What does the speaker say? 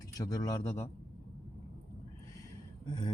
Çadırlarda da.